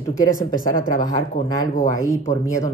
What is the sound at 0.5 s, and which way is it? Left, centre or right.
Speech, left.